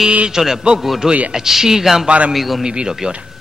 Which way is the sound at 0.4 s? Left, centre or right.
Right.